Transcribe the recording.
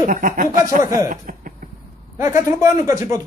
უკაცრა ქაეთ. ქართულობანუ კაცი.